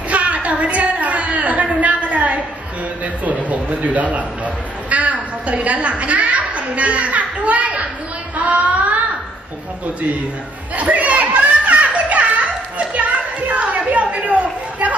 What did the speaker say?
ค่ะแต่ไม่เชื่อเหรอแต่กันดูหน้ามาเลย คือในส่วนของผมมันอยู่ด้านหลังครับ อ้าวของเต๋ออยู่ด้านหลัง อันนี้ของหนูนา ด้านหลังด้วย อ๋อ ผมทำตัวจีฮะ เก่งมากค่ะคุณขาสุดยอดพี่โอเดี๋ยวพี่โอไปดูเดี๋ยว